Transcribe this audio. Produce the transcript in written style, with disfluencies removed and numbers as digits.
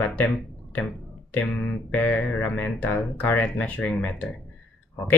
Temperamental current measuring meter. Okay.